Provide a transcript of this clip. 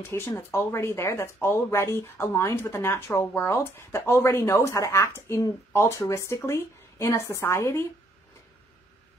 That's already there, that's already aligned with the natural world, that already knows how to act altruistically in a society.